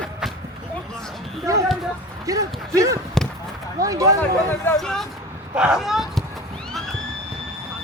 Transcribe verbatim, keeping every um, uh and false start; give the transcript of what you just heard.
Gel gel gel. Gel. Gel. Lan gel. Cihat. Cihat.